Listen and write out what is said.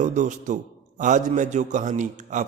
दोस्तों, आज मैं जो कहानी आप।